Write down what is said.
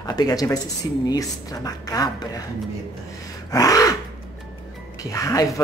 A pegadinha vai ser sinistra, macabra. Medo. Ah! Que raiva.